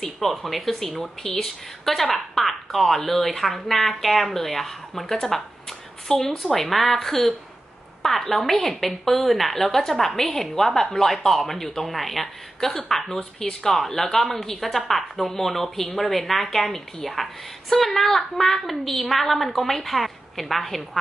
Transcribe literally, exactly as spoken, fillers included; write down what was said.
สีโปรดของเนทคือสี Nude Peach ก็จะแบบปัดก่อนเลยทั้งหน้าแก้มเลยอะค่ะ มันก็จะแบบฟุ้งสวยมากคือ ปัดแล้วไม่เห็นเป็นปื้นอะแล้วก็จะแบบไม่เห็นว่าแบบรอยต่อมันอยู่ตรงไหนอะก็คือปัด Nude Peach ก่อน แล้วก็บางทีก็จะปัด Mono Pink บริเวณหน้าแก้มอีกทีอะค่ะ ซึ่งมันน่ารักมาก มันดีมากแล้วมันก็ไม่แพง เห็นปะเห็นความ